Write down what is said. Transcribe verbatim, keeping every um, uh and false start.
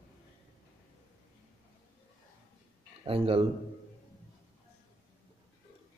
Angle.